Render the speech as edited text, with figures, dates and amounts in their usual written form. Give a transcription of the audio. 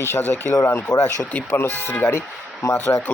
20,000 kilo run করা 153 সিসির গাড়ি, মাত্র 1।